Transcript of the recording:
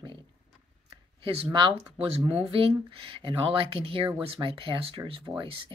Me. His mouth was moving, and all I can hear was my pastor's voice.